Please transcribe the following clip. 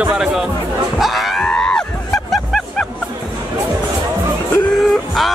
About to go.